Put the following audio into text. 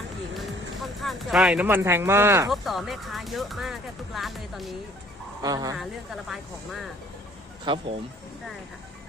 อีกมันค่อนข้างจะ ใช่น้ำมันแพงมาก กระทบต่อแม่ค้าเยอะมากแทบทุกร้านเลยตอนนี้ อ่าฮะ ปัญหาเรื่องการระบายของมาก ครับผม ใช่ค่ะ